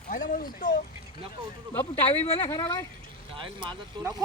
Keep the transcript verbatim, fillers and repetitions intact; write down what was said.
आयला मग उठतो. बापू, टावेल मला खराब आहे. माझा तो.